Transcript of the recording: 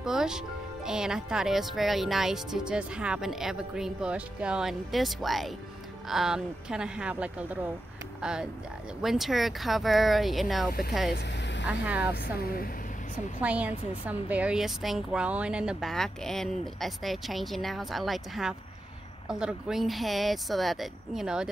Bush, and I thought it was really nice to just have an evergreen bush going this way. Kind of have like a little winter cover, you know, because I have some plants and some various things growing in the back, and as they're changing now, I like to have a little green head so that, you know, it